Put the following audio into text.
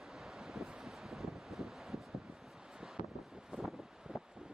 (no speech)